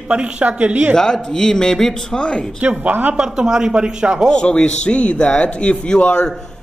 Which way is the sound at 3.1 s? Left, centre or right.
Centre.